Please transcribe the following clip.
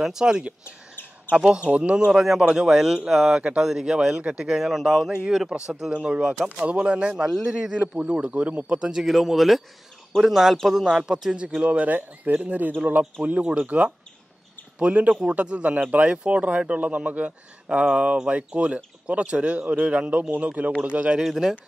സാധിക്കും. അപ്പോൾ ഒന്നെന്ന് പറഞ്ഞാൽ ഞാൻ പറഞ്ഞു, വയൽ കെട്ടാതിരിക്കുക. വയൽ കെട്ടിക്കഴിഞ്ഞാൽ ഉണ്ടാകുന്ന ഈ ഒരു പ്രശ്നത്തിൽ നിന്ന് ഒഴിവാക്കാം. അതുപോലെ തന്നെ നല്ല രീതിയിൽ പുല്ല് കൊടുക്കുക. ഒരു 35 കിലോ മുതൽ ഒരു 40-45 കിലോ വരെ വരുന്ന രീതിയിലുള്ള പുല്ല് കൊടുക്കുക. പുല്ലിന്റെ കൂട്ടത്തിൽ തന്നെ ഡ്രൈ ഫോഡറായിട്ടുള്ള നമുക്ക് വൈക്കോല് കുറച്ചൊരു 2-3 കിലോ കൊടുക്കുക. കാര്യം ഇതിന്